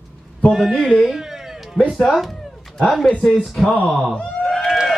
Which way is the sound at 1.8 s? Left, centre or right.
Centre.